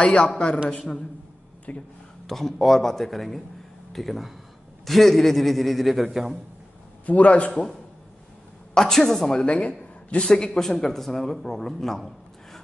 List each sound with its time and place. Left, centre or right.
0.0 s a man's voice: left
2.2 s a man's voice: centre
7.1 s a man's voice: left
8.7 s a woman's voice: centre
9.5 s a man's voice: left
9.8 s a sound: left
10.2 s a woman's voice: centre